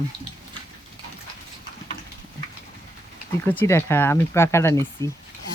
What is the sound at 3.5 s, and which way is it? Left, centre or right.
Speech, centre.